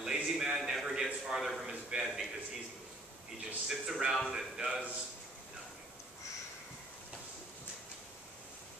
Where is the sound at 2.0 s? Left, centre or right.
Centre.